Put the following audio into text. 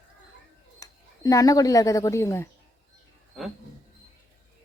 இந்த அன்னக்கொடியில் இருக்கிறத கொட்டிடுங்க. ஆ?